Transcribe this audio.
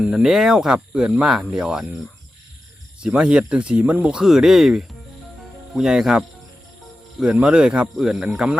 นั่นแหล้วครับ เอิ้นมาเดี๋ยวอัน สิมาเฮ็ดจั่งซี้มันบ่คือเด้ ผู้ใหญ่ครับ เอิ้นมาเลยครับ เอิ้นอันกำน